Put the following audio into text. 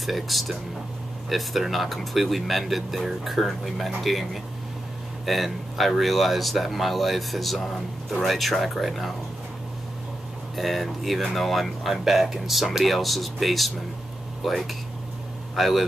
Fixed, and if they're not completely mended, they're currently mending. And I realize that my life is on the right track right now. And even though I'm back in somebody else's basement, like, I live